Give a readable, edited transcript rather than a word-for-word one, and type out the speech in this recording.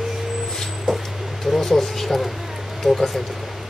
ドローソース引かない。導火線とか。